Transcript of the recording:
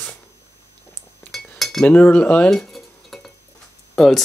Mineral oil. Also.